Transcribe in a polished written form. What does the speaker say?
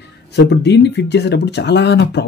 So ఇప్పుడు దీన్ని fit చేసేటప్పుడు చాలా.